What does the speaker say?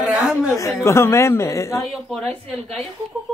Come. El gallo por ahí, si el gallo cucu.